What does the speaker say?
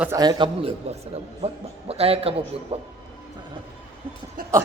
Bak ayakkabım da yok baksana. Bak bak bak ayakkabım yok bak.